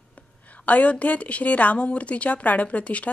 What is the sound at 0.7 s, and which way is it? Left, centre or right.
A woman's voice, left.